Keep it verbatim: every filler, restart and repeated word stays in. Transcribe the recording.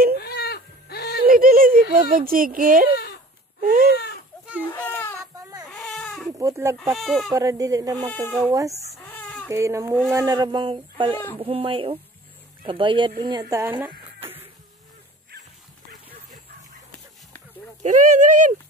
Nagdala si Papa chicken? Eh? Iputlag pako para dili na makagawas. Kay namunga na rabang humay oh. Kabayad niya ta ana. Diri, diri.